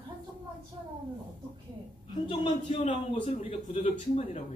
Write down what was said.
한쪽만 튀어나오면 어떻게? 한쪽만 튀어나온 것을 우리가 구조적 측만이라고 해요.